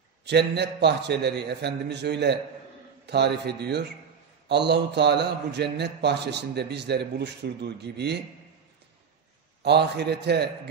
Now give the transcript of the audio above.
Cennet bahçeleri, Efendimiz öyle tarif ediyor. Allahu Teala bu cennet bahçesinde bizleri buluşturduğu gibi ahirete.